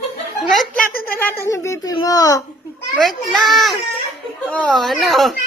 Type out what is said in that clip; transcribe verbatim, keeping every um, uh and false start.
Wait lang, tignan natin yung B P mo. Wait lang. Oh, ano?